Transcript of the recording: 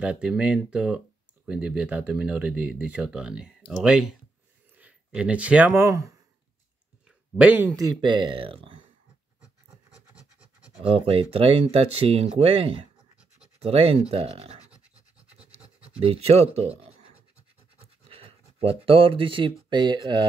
Divertimento, quindi vietato ai minori di 18 anni. Ok? Iniziamo. 20 per. Ok, 35, 30, 18, 14.